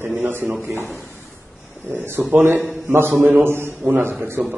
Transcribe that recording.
Terminar, sino que supone más o menos una reflexión.